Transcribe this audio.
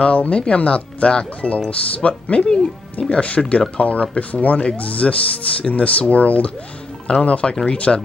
Well, maybe I'm not that close, but maybe I should get a power-up if one exists in this world. I don't know if I can reach that